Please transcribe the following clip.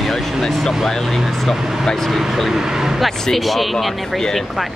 The ocean, they stop whaling, they stop basically killing sea wildlife. Fishing and everything like